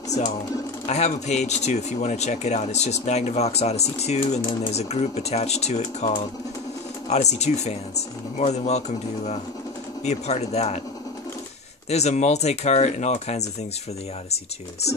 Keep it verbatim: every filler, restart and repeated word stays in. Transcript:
So I have a page too if you want to check it out. It's just Magnavox Odyssey two, and then there's a group attached to it called Odyssey two Fans. And you're more than welcome to uh, be a part of that. There's a multi-cart and all kinds of things for the Odyssey two. So.